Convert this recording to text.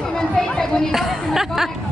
27 kuni 28.